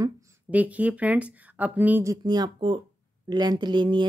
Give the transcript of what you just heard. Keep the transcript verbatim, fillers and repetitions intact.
देखिए फ्रेंड्स, अपनी जितनी आपको लेंथ लेनी है।